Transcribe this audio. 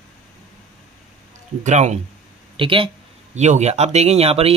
Ground, ठीक है, ये हो गया। अब देखें यहाँ पर ये।